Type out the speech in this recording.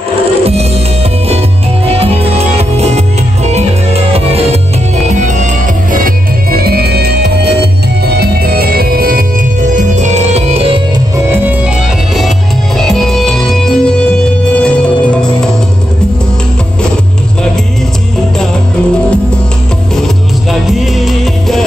Putus lagi cintaku, putus lagi.